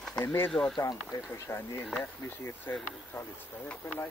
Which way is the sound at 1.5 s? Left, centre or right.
Left.